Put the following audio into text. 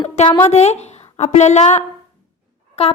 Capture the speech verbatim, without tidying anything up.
त्यामध्ये आपल्याला.